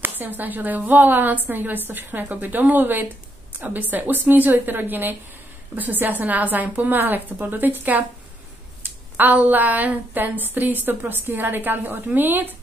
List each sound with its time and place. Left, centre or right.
0.0 s a woman's voice: right